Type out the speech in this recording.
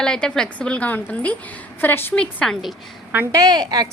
అయితే ఫ్లెక్సిబుల్గా ఉంటుంది. Fresh mix అండి. అంటే.